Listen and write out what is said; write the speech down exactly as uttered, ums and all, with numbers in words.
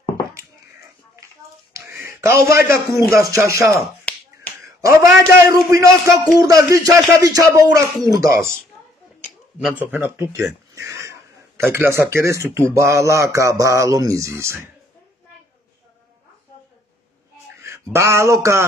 Ka o Vajda kurdas čaša. O Vajda e Rubinoska kurdas, vi čaša, vi ča boura kurdas. Nan so phenav tuke. Taj klasa keres tu tu bala ka balo mizis. Balo ka.